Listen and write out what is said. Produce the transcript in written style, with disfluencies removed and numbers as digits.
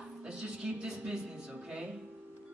Let's just keep this business, okay?